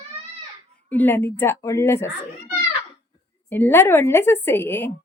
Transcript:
ಇಲ್ಲ, ನಿಜ ಒಳ್ಳೆ ಸೊಸೆ. ಎಲ್ಲರೂ ಒಳ್ಳೆ ಸೊಸೆಯೇ.